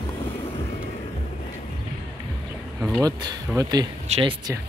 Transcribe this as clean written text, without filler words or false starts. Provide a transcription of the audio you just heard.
Вот в этой части.